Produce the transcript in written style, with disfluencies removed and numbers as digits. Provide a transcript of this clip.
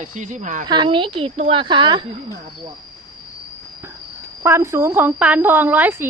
45 ทางนี้กี่ตัวคะ 45บวก ความสูงของปานทอง